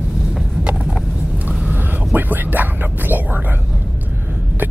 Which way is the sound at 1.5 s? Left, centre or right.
Right.